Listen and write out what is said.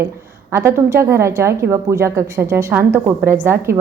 आता तुमच्या घराच्या किंवा पूजा कक्षाच्या शांत कोपऱ्यात जा किंवा.